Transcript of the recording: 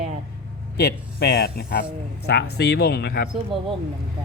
78 นะครับ สระสีวงนะครับ ซุปเปอร์วงนั่นจ้ะ